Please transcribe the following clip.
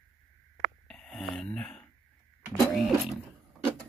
And green.